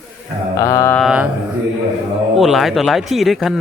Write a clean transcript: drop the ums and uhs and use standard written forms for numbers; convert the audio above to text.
โอ้ หลายต่อหลายที่ด้วยกัน